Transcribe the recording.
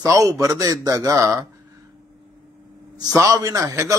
ಸಾವು ಬರದೇ ಇದ್ದಾಗ ಸಾವಿನ ಹೆಗಲ.